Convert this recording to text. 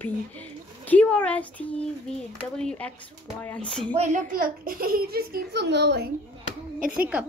P Q R S T U V W X Y and Z. Wait, look, look. He just keeps on going. It's hiccup.